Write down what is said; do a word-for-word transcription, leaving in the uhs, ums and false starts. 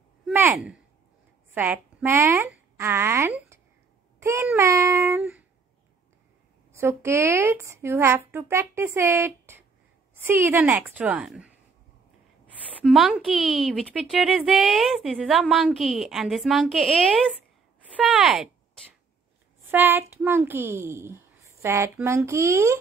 Man. Fat man and thin man. So kids, you have to practice it. See the next one. Monkey. Which picture is this? This is a monkey and this monkey is fat. Fat monkey. Fat monkey.